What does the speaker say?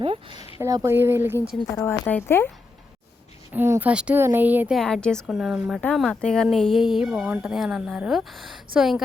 ఇలా పొయ్యి వెలిగించిన తర్వాత అయితే ఫస్ట్ నెయ్యి అయితే యాడ్ చేసుకున్నాను అనమాట. మా అత్తయ్య గారు నెయ్యి బాగుంటుంది అని అన్నారు. సో ఇంకా.